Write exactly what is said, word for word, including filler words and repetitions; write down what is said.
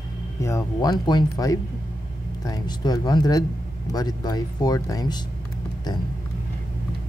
We have one point five times twelve hundred divided by four times ten.